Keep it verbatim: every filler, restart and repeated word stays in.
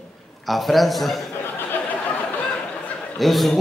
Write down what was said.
A França é o segundo.